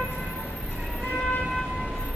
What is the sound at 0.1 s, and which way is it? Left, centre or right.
Vehicle, centre.